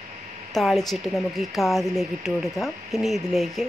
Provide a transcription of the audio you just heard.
താളിച്ചിട്ട് നമുക്ക് ഈ കാതിലേക്ക് ഇട്ട് കൊടുക്കാം. ഇനി ഇതിലേക്ക്